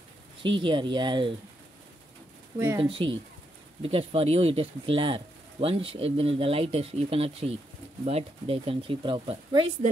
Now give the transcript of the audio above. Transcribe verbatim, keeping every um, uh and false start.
See here, L. Where? You can see. Because for you it is glare. Once the light is, you cannot see, but they can see proper. Where is the